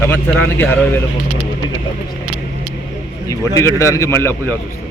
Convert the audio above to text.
సంవత్సరానికి 60,000 కోట్ల వడ్డీ కట్టాల్సి వస్తుంది. ఈ వడ్డీ కట్టడానికి మళ్ళీ అప్పు చేయాల్సి వస్తుంది.